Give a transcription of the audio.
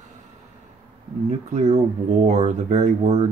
Nuclear war, the very word.